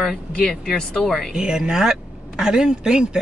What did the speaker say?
Gift, your story. Yeah, I didn't think that.